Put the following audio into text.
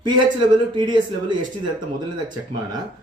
pH level, TDS level ಎಷ್ಟಿದೆ ಅಂತ ಮೊದಲನೇದಾಗಿ ಚೆಕ್ ಮಾಡೋಣ.